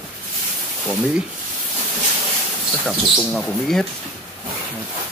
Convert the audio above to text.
Của Mỹ. Tất cả phụ tùng là của Mỹ hết.